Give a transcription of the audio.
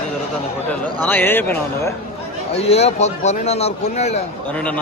జరుగుతుంది హోటల్. అన్న, ఏం చెప్పినావు నువ్వు? అయ్యే 12.5 కొన్నాళ్ళే. 12.